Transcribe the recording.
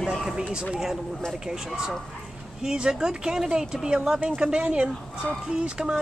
That can be easily handled with medication. So he's a good candidate to be a loving companion. So please come on.